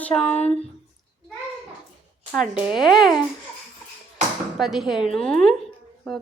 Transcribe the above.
అడ్డే 15.